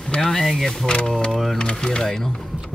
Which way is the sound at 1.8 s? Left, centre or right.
Left.